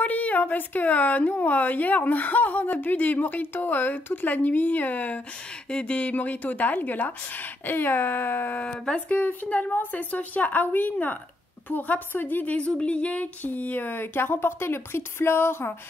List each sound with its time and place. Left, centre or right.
0.0 s speech: left
8.5 s speech: centre; by 15.7 s left